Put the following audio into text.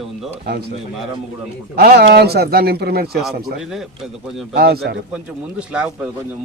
ఉందో మీ మారమ్మ కూడా అనుకుంటున్నాను. అవును సార్, దాన్ని ఇంప్రూవ్మెంట్ చేస్తాం సార్. గుడిని కొంచెం పెద్ద కట్టి కొంచెం ముందు స్లాబ్ కొంచెం.